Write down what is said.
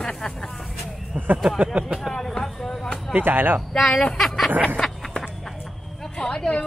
พี่จ่ายแล้ว ได้เลย ก็ขอเดิน